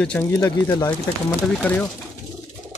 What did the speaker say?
چنگی لگی تے لائک تے کمنٹ وی کریو۔